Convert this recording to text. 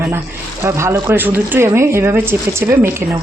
না। এবার ভালো করে শুধু একটু আমি এভাবে চেপে চেপে মেখে নেব।